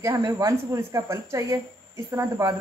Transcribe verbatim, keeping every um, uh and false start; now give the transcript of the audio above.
क्या हमें one spoon इसका पल्प चाहिए। इस तरह दबा।